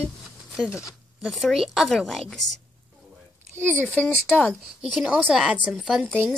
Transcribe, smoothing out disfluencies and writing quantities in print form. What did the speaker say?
For the three other legs. Here's your finished dog. You can also add some fun things.